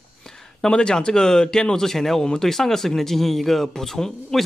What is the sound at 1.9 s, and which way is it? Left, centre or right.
Speech, centre.